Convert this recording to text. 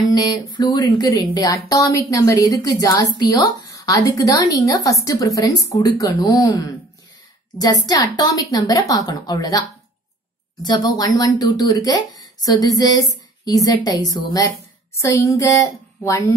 1, ஃப்ளூரினுக்கு 2. Atomic number எதுக்கு ஜாஸ்தியோ அதுக்கு தான் நீங்க ஃபர்ஸ்ட் ப்ரிஃபரன்ஸ் கொடுக்கணும். ஜஸ்ட் அட்டாமிக் நம்பரை பார்க்கணும், அவ்வளவுதான். அப்போ 1 1 2 2 இருக்கு. So this is Z isomer. So இங்க 1.